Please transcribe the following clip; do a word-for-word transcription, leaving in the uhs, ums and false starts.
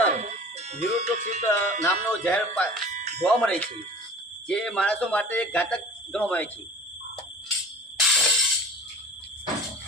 Neurotoxic નામનો ઝેર પા- જોવા મળે છે, જે માણસો માટે ઘાતક ગણવામાં આવે છે.